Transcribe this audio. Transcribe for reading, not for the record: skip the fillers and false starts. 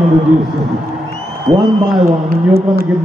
Introduce them one by one, and you're going to give